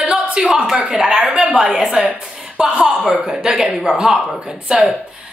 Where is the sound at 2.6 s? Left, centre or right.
Right.